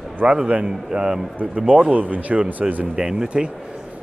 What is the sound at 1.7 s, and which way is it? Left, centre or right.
Speech, right.